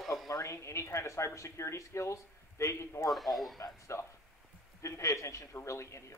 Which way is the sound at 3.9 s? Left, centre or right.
Left.